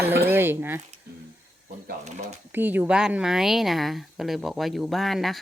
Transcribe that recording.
เลยนะ คนเก่านะบ่ พี่อยู่บ้านไหมนะคะก็เลยบอกว่าอยู่บ้านนะคะ